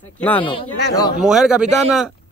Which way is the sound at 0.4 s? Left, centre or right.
Centre.